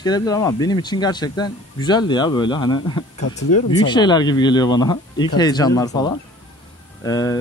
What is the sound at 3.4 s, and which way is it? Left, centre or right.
Speech, left.